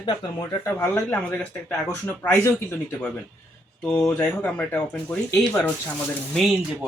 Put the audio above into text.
আপনার মনিটরটা ভালো লাগলে আমাদের কাছ থেকে একটা আকর্ষণীয় প্রাইজেও কিন্তু নিতে পারবেন। তো যাই হোক, আমরা এটা ওপেন করি। এইবার হচ্ছে আমাদের মেইন যে